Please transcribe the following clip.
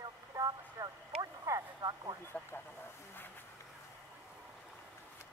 Quidam Jody. 410 is on course. He sucked out on that.